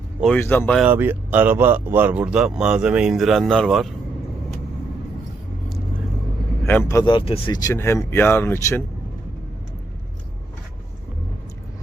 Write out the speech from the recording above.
O yüzden bayağı bir araba var burada. Malzeme indirenler var. Hem pazartesi için hem yarın için.